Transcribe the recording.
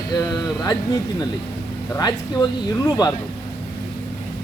ರಾಜನೀತಿನಲ್ಲಿ ರಾಜಕೀಯವಾಗಿ ಇರಲೂಬಾರ್ದು.